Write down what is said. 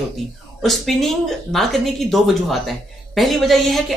होती। और स्पिनिंग ना करने की दो वजूहात हैं। पहली वजह यह है कि